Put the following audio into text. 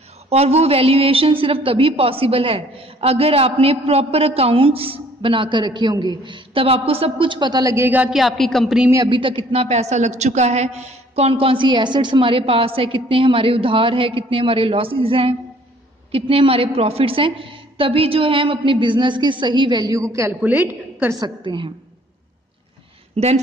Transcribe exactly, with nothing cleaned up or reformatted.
और वो वैल्यूएशन सिर्फ तभी पॉसिबल है अगर आपने प्रॉपर अकाउंट्स बनाकर रखे होंगे। तब आपको सब कुछ पता लगेगा कि आपकी कंपनी में अभी तक कितना पैसा लग चुका है, कौन कौन सी एसेट्स हमारे पास है, कितने हमारे उधार है, कितने हमारे लॉसेज हैं, कितने हमारे प्रॉफिट्स हैं। तभी जो है हम अपने बिजनेस की सही वैल्यू को कैलकुलेट कर सकते हैं। Then.